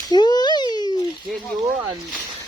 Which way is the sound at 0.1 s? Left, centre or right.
Left.